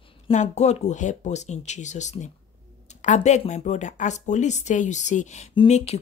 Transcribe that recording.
Na God go help us in Jesus' name. Abeg, my brother, as police tell you say make you.